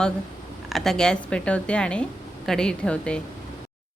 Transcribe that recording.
मग आता गॅस पेटवते आणि कढई ठेवते.